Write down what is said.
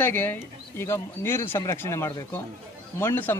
ಹಾಗೆ ಈಗ ನೀರಿನ ಸಂರಕ್ಷಣೆ ಮಾಡಬೇಕು, ಮಣ್ಣು.